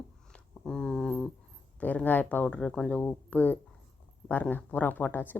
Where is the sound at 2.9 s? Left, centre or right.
Left.